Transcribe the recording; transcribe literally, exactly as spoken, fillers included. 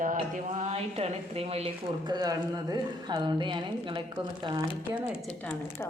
ആദ്യമായിട്ടാണ് ഇത്രയും വലിയ കൂർക്ക കാണുന്നത്. അതുകൊണ്ട് ഞാൻ നിങ്ങളൊക്കെ ഒന്ന് കാണിക്കാമെന്ന് വെച്ചിട്ടാണ് കേട്ടോ.